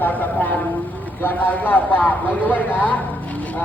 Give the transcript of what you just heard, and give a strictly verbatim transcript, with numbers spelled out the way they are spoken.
ชาสัมพันธ์ยังไงก็ฝากไว้ด้วยนะ